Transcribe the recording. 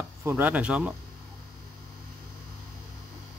Full red này sớm lắm.